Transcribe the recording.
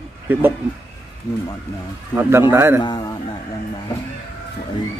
គេបុក ខ្ញុំអត់ដឹង អត់ដឹងដែរណា។ បាទអត់ដឹងដែរពួកអី។